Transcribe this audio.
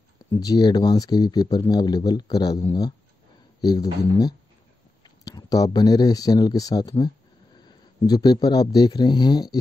जी advance के भी paper मैं अवेलेबल करा दूंगा एक दो दिन में। तो आप बने रहे इस चैनल के साथ में। जो पेपर आप देख रहे हैं।